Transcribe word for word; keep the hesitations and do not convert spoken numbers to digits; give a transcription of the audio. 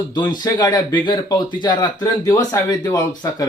दोनशे गाड्या बिगर पावतीच्या रात्रंदिवस अवैध वाळू उपसा करत.